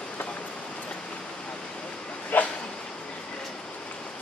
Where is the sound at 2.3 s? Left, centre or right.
Left.